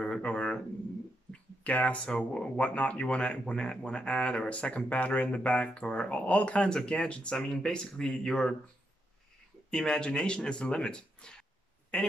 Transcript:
Or gas or whatnot you wanna add, or a second battery in the back, or all kinds of gadgets. I mean, basically your imagination is the limit.